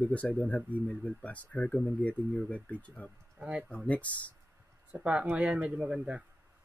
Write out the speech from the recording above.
Because I don't have email, will pass. I recommend getting your webpage up. Pangit. Oh, next. Isa pa. Oh, ayan, medyo maganda.